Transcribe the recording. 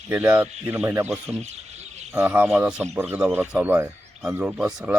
गेल्या 3 महिन्यापासून हा माझा संपर्क दौरा चालू आहे आणि जवळपास सगळा.